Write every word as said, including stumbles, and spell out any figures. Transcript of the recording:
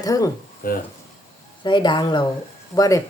เทิง เออ ใส่ด่างเราบ่ได้